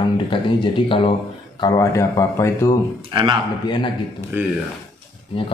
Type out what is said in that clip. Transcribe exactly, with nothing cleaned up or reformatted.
Dekat ini, jadi kalau kalau ada apa-apa itu Enak. Lebih enak gitu. Iya. Artinya.